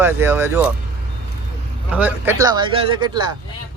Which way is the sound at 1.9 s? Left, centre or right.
Centre.